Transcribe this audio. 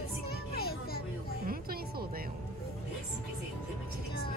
本当にそうだよ。